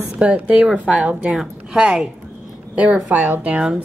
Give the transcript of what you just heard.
But they were filed down. Hey, they were filed down.